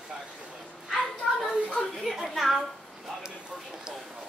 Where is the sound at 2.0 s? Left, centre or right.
Centre.